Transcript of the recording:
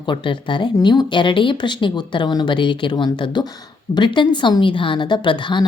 ಕೊಟ್ಟಿರ್ತಾರೆ. ನೀವು ಎರಡೇ ಪ್ರಶ್ನೆಗೆ ಉತ್ತರವನ್ನು ಬರೀಲಿಕ್ಕಿರುವಂಥದ್ದು. ಬ್ರಿಟನ್ ಸಂವಿಧಾನದ ಪ್ರಧಾನ.